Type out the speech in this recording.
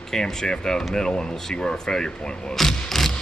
Camshaft out of the middle, and we'll see where our failure point was.